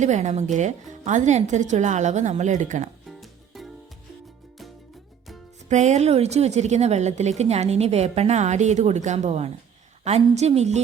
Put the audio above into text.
വേണമെങ്കിൽ അതിനനുസരിച്ചുള്ള അളവ് നമ്മൾ എടുക്കണം. സ്പ്രേയറിൽ ഒഴിച്ചു വെച്ചിരിക്കുന്ന വെള്ളത്തിലേക്ക് ഞാനിനി വേപ്പെണ്ണ ആഡ് ചെയ്ത് കൊടുക്കാൻ പോവാണ്. 5 മില്ലി.